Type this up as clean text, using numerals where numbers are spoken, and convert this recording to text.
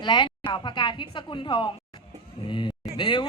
และนางสาวภกาทิพย์สกุลทอง 네, 매우.